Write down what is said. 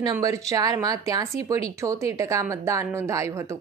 Number 4માં 83.78% મતદાન નોંધાયું હતું.